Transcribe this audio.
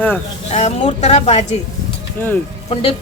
ಮೂರ್ ಥರ ಬಾಜಿ, ಪುಂಡಿ.